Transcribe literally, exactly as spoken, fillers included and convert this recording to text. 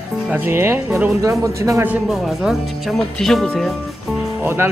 나중에 여러분들 한번 지나가시는 분 와서 직접 한번 드셔보세요. 어, 난.